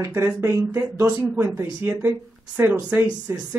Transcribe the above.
Al 320-257-0660.